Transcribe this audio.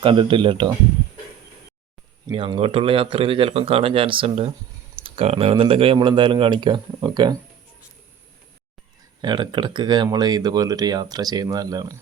കണ്ടിട്ടില്ല കേട്ടോ. ഇനി അങ്ങോട്ടുള്ള യാത്രയിൽ ചിലപ്പം കാണാൻ ചാൻസ് ഉണ്ട്. കാണുകയാണെന്നുണ്ടെങ്കിൽ നമ്മളെന്തായാലും കാണിക്കാം. ഓക്കെ, ഇടയ്ക്കിടയ്ക്കൊക്കെ നമ്മൾ ഇതുപോലൊരു യാത്ര ചെയ്യുന്നത് നല്ലതാണ്.